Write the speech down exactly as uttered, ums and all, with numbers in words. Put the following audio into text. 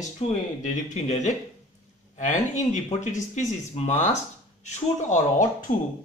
To direct to indirect, and in reported speech is must, should or ought to.